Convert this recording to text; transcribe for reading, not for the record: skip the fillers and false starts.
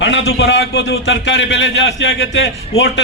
ಹಣದುಬ್ಬರ ಆಗ್ಬೋದು, ತರಕಾರಿ ಬೆಲೆ ಜಾಸ್ತಿ ಆಗುತ್ತೆ, ಹೋಟೆಲ್.